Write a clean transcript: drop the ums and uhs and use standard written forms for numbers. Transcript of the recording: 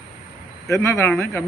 എന്നതാണ്.